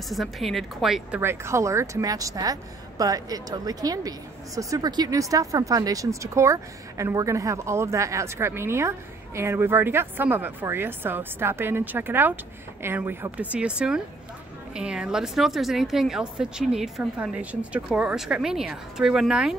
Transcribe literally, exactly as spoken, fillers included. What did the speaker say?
This isn't painted quite the right color to match that, but it totally can be. So super cute new stuff from Fundations Decor, and we're gonna have all of that at Scrapmania, and we've already got some of it for you, so stop in and check it out, and we hope to see you soon. And let us know if there's anything else that you need from Fundations Decor or Scrapmania. three one nine,